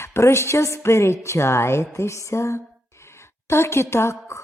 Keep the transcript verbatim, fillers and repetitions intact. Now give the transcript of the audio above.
Про що сперечаєтеся? Так і так.